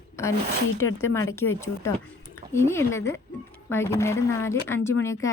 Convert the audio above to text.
ഷീറ്റെടുത്ത് മടക്കി വെച്ചു കേട്ടോ. ഇനിയുള്ളത് വൈകുന്നേരം 4-5 മണിയൊക്കെ.